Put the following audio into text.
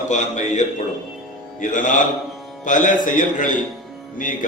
மனப்பான்மை ஏற்படும். இதனால் பல செயல்களில் நீ.